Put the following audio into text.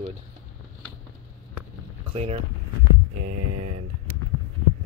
Cleaner and.